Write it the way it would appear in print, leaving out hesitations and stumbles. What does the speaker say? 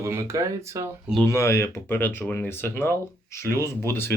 Вимикається, лунає попереджувальний сигнал, шлюз буде.